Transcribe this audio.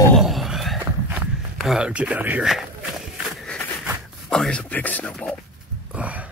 Oh. All right, I'm getting out of here. Oh, here's a big snowball. Oh.